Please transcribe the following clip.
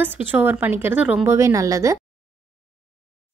ஸ்விட்ச் ஓவர் பண்ணிக்கிறது ரொம்பவே நல்லது.